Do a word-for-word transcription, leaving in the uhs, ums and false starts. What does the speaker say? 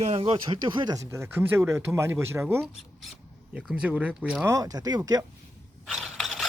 거 절대 후회하지 않습니다. 자, 금색으로 해요. 돈 많이 버시라고. 예, 금색으로 했고요. 자, 뜯어볼게요.